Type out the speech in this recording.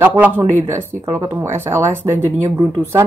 Aku langsung dehidrasi kalau ketemu SLS dan jadinya beruntusan.